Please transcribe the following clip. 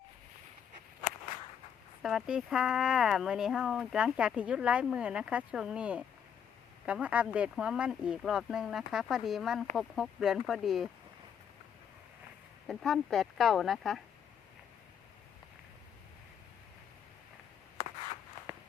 สวัสดีค่ะมื้อนี้เฮาหลังจากที่หยุดไล่มือนะคะ ช่วงนี้ ก็มาอัปเดตหัวมันอีกรอบนึงนะคะ พอดีมันครบ6 เดือนพอดี เป็น1,089นะคะ